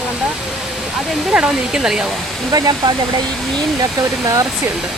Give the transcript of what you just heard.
കണ്ട അതെന്തിനാണോ നിൽക്കുന്നറിയാവോ? മുമ്പേ ഞാൻ പറഞ്ഞു, അവിടെ ഈ മീനിനൊക്കെ ഒരു നേർച്ചയുണ്ട്.